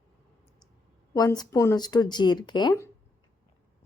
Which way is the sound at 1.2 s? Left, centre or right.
Centre.